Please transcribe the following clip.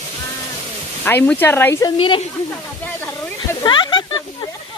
Hay muchas raíces, miren.